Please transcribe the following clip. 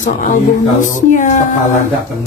Soal bonusnya. Kepala nggak kena.